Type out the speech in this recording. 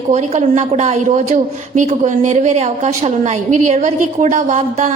కోరికలు ఉన్నా కూడా ఈరోజు మీకు నెరవేరే అవకాశాలు ఉన్నాయి. మీరు ఎవరికి కూడా వాగ్దానం.